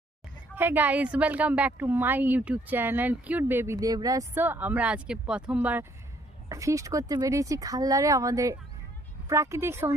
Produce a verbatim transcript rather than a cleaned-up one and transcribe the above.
Hey guys, welcome back to my YouTube channel Cute Baby Debraj. তো আমরা আজকে প্রথমবার ফিস্ট করতে বেরিয়েছি খালধারে, আমাদের প্রাকৃতিক।